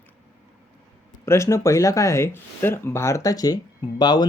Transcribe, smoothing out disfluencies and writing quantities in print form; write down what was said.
प्रश्न पहिला काय आहे? तर भारताचे 52.